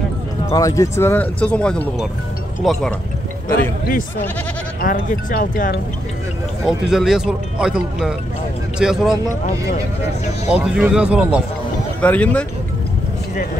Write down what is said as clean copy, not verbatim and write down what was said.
Qana geççilere necha so'm aytildi bular? Quloqlari. Bergin. 5 so'm. Ari geççi 6,5. 650 ga aytildi. Nechaga so'radilar? 600 dan so'radilar. Berginda? 550.